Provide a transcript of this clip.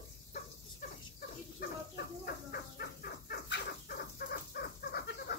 (no speech)